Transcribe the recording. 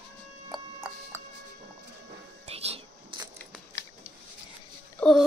देखिए। ओ।